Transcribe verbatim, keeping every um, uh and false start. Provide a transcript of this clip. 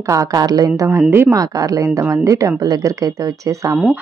ఆ కార్లో ఇంతమంది, మా కార్లో ఇంతమంది టెంపుల్ దగ్గరికి అయితే వచ్చేసాము.